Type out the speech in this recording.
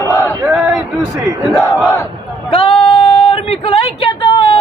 కార్మికుల ఐక్యత.